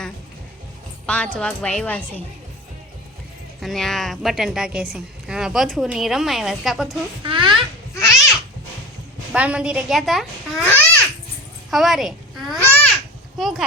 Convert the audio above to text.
5 વાગવા આવ્યા છે અને આ બટન ટાકે છે. હા, પથુની રમા આવ્યા છે કા પથુ? બાળ મંદિરે ગયા તા સવારે? શું?